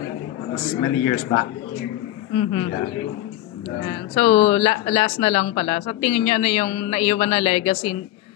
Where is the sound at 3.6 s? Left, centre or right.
Centre.